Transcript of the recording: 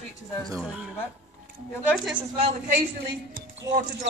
Features I was telling you about. You'll notice as well, occasionally water drops.